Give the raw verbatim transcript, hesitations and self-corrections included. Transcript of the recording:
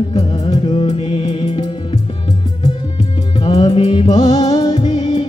কারণে আমি বাদী।